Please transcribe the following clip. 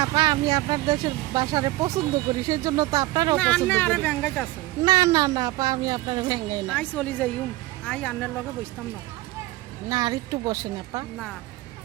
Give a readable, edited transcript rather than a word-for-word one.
আপা, আমি আপনার দেশের বাসারে পছন্দ করি, সেই জন্য তো আপনারও পছন্দ করি। ব্যাঙ্গাইতাছেন। না না না আপা, আমি আপনার ভেঙ্গাই না। আই চলি যাইউম, আই আন্নের লগে বসতাম না। না, আর একটু বসেন আপা। না।